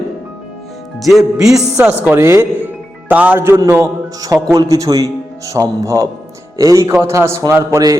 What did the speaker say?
যে বিশ্বাস করে তার জন্য সকল কিছুই সম্ভব। এই কথা শোনার পরে।